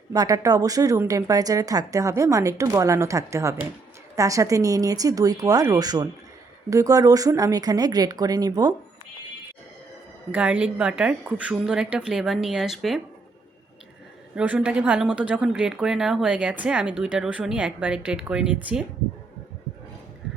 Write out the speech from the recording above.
বাটারটা অবশ্যই রুম টেম্পারেচারে থাকতে হবে, মানে একটু গলানো থাকতে হবে। তার সাথে নিয়ে নিয়েছি 2 কোয়া রসুন। 2 কোয়া রসুন আমি এখানে গ্রেট করে নিব। গার্লিক বাটার খুব সুন্দর একটা ফ্লেভার নিয়ে আসবে। রসুনটাকে ভালো মতো যখন গ্রেট করে নেওয়া হয়ে গেছে, আমি দুইটা রসুনই একবারে গ্রেট করে নিচ্ছি।